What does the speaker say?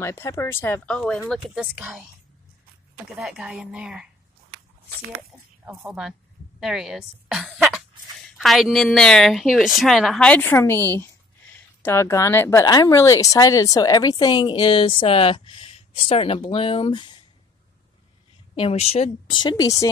My peppers have, oh, and look at this guy. Look at that guy in there. See it? Oh, hold on. There he is. Hiding in there. He was trying to hide from me. Doggone it. But I'm really excited. So everything is starting to bloom. And we should be seeing.